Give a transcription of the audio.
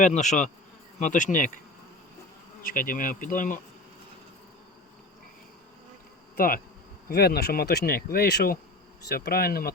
Видно, що маточник. Чекайте, ми його підоймо. Так, видно, що маточник вийшов. Все правильно.